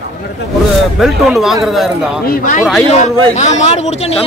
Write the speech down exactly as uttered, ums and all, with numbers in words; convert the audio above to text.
ஒரு பெல்ட் ஒன்று வாங்குறதா இருந்தா ஒரு ஐநூறு ரூபாய். மாடு பிடிச்சா.